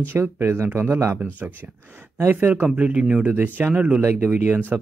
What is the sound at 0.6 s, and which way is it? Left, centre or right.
Speech, right.